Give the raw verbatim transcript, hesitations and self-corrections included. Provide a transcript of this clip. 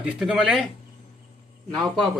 दिसते तुम्हाला? नाव पहा.